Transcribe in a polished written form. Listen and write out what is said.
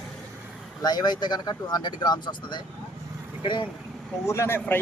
Live అయితే కనుక 200 grams వస్తుంది. ఇక్కడే కొవ్వూరులోనే ఫ్రై.